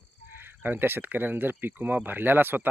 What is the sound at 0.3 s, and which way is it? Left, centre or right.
Speech, right.